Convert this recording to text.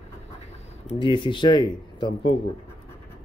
16, tampoco.